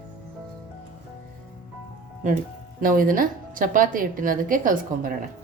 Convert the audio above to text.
ನೋಡಿ, ನಾವು ಇದನ್ನು ಚಪಾತಿ ಹಿಟ್ಟಿನ ಅದಕ್ಕೆ ಕಲಿಸ್ಕೊಂಬರೋಣ.